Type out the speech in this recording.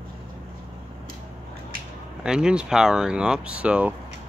Engine's powering up, so.